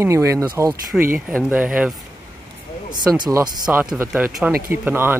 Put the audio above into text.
Anywhere in this whole tree, and they have since lost sight of it. They were trying to keep an eye.